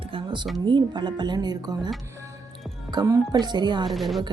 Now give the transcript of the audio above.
So மீன் பளபளன்னு இருக்குங்க. Compulsory 6 தடவை.